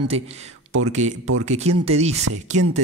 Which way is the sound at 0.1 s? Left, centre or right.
Centre.